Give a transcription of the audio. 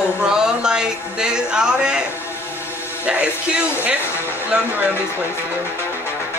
Bro. Like, that, all that. That is cute. And lingerie on display still.